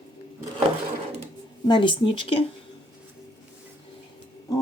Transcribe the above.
Наліснички.